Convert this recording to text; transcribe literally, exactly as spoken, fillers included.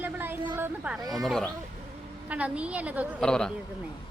ആയി എന്നുള്ളതൊന്ന് പറയാം. ഒന്നുകൂടെ പറ. കണ്ടോ, നീയല്ലേ തൊക്കി പറ, പറ. കേറിയിരിക്കുന്നേ.